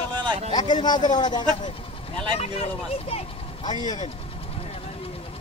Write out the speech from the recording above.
এক কেজি মাছ ধরে ওরা দেখা আছে। এলাই নিয়ে গেল মাছ। আগিয়ে যাবেন।